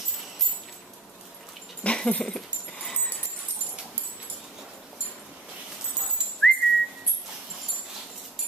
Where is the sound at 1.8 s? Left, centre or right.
Centre.